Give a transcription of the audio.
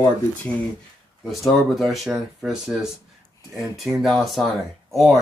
Between the Star Production versus and Team Sonic, or